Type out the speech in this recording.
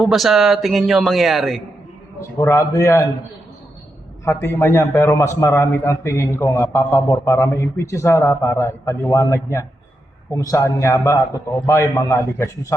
Ba sa tingin nyo ang mangyayari? Sigurado yan. Hati man yan, pero mas marami ang tingin ko nga papabor para ma-impeach si Sara para ipaliwanag niya kung saan nga ba at totoo ba yung mga aligasyon sa